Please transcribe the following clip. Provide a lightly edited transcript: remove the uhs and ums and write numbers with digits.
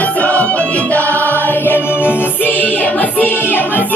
З роком вітаєм, сіємо, сіємо.